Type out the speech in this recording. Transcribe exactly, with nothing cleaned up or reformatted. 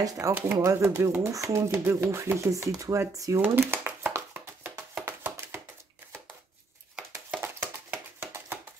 Auch um eure Berufung, die berufliche Situation.